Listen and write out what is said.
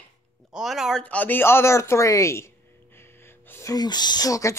On the other three. You suck at.